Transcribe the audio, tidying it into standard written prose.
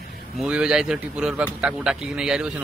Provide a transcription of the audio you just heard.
ମୁଁ ବି ଏବେ ଯାଇଥିଲି ଟିପୁର ପାଖକୁ, ତାକୁ ଡାକିକି ନେଇକି ଆଇଲି। ସେ।